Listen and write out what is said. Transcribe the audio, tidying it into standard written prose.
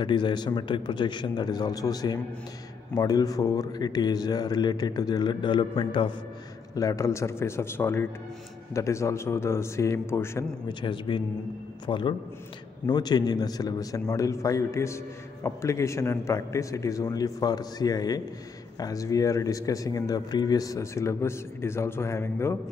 That is isometric projection, that is also same. Module 4, it is related to the development of lateral surface of solid, that is also the same portion which has been followed, no change in the syllabus. And module 5, it is application and practice, it is only for CIA. As we are discussing in the previous syllabus, it is also having the